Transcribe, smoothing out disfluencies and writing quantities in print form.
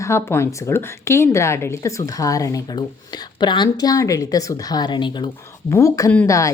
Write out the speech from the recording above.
ಪಾಯಿಂಟ್ಸ್ಗಳು: ಕೇಂದ್ರಾಡಳಿತ ಸುಧಾರಣೆಗಳು, ಪ್ರಾಂತ್ಯಾಡಳಿತ ಸುಧಾರಣೆಗಳು, ಭೂಕಂದಾಯ.